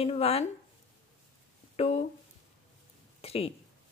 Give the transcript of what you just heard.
1 2 3.